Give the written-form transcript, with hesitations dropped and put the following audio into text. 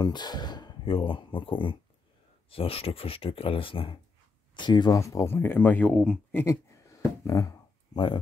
Und ja, mal gucken. So, Stück für Stück alles, ne? Zewa braucht man ja immer hier oben. Ne? Mal.